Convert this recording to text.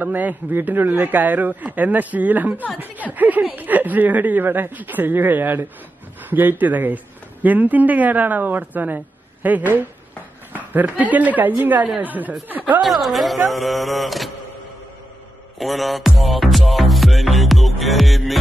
വീട്ടിന്റെ ഉള്ളിലേക്ക് കയറൂ എന്ന ശീലം ഇവിടെ ചെയ്യുകയാണ്. ഗേറ്റ് ഇതാ ഗൈസ്. എന്തിന്റെ കേടാണോ പടച്ചോനെ? ഹേയ് ഹേയ്, വെർട്ടിക്കലിന് കയ്യും കാലും വെച്ചത്. ഓ welcome. When I popped off, then you go gave me.